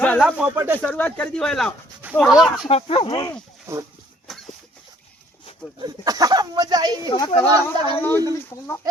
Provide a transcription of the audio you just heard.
પેલા પોપટે શરૂઆત કરી દી હોય, લાવ. મજા આવી.